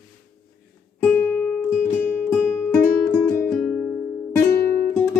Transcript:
(no speech)